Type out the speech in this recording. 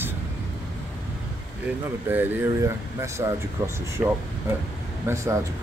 Yeah, not a bad area. Massage across the shop. Massage.